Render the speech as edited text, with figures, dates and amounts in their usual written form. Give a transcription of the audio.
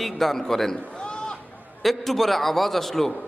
দান করেন। একটু পরে আওয়াজ আসলো।